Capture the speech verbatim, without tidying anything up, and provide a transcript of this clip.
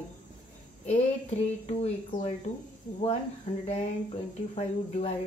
A three two equal to one hundred and twenty five divided.